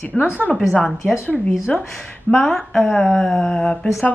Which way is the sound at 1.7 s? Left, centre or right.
Left.